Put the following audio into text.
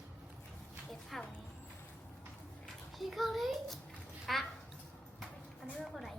ရေဖောက်နေ ရေကောက်လေး။ အာ အနေမခေါ်တာ။